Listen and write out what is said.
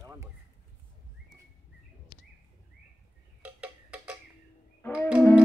Grabando.